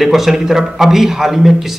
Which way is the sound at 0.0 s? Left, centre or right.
Centre.